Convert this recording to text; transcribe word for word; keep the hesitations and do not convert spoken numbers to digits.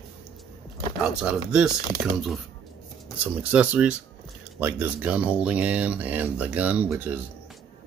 Outside of this, he comes with some accessories like this gun holding hand and the gun, which is